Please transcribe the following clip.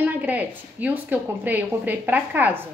Vinagrete. E os que eu comprei pra casa.